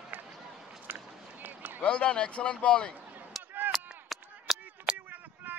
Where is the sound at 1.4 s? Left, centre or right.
Right.